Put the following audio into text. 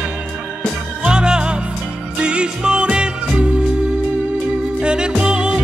One of these mornings, and it won't.